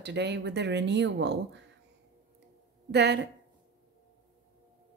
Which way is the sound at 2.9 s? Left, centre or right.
Right.